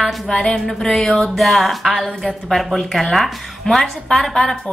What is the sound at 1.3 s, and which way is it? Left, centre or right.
A woman's voice, centre.